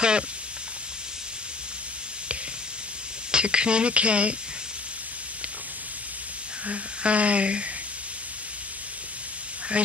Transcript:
To communicate. I